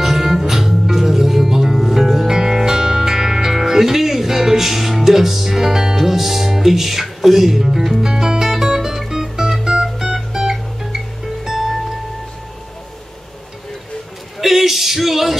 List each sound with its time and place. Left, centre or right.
0.0 s music: centre
2.2 s music: centre
8.1 s music: right; by 11.7 s centre
14.4 s music: centre